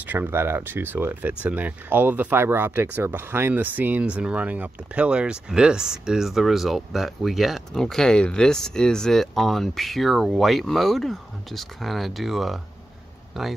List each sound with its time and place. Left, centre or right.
0.0 s a sound: right
0.3 s speech: right
1.2 s speech: right
2.4 s speech: right
4.0 s speech: right; by 7.6 s centre
7.7 s speech: centre